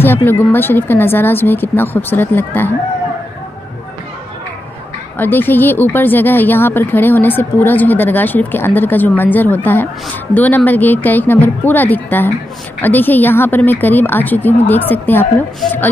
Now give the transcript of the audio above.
आप लोग गुम्बद शरीफ का नज़ारा जो है कितना खूबसूरत लगता है। और देखिए ये ऊपर जगह है, यहाँ पर खड़े होने से पूरा जो है दरगाह शरीफ के अंदर का जो मंजर होता है, 2 नंबर गेट का 1 नंबर पूरा दिखता है। और देखिए यहाँ पर मैं करीब आ चुकी हूँ, देख सकते हैं आप लोग। और।